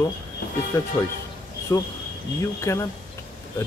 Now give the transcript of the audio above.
It's a choice. So you cannot.